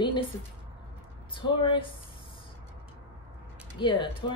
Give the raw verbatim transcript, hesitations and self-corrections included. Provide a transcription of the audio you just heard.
Venus is Taurus. Yeah, Taurus.